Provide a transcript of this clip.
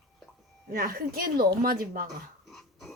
야, 흙길로 엄마 집 막아.